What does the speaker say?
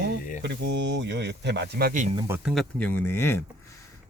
그리고 요 옆에 마지막에 있는 버튼 같은 경우는